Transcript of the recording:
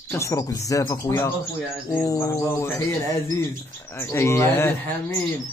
كنشكرك بزاف أخويا. أخويا عزيز، مرحبا وتحية العزيز. اييه. الحميم.